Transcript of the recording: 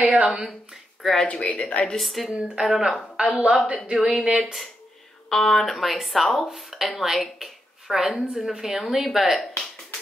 I graduated. I just didn't, I don't know. I loved doing it on myself and like friends and family, but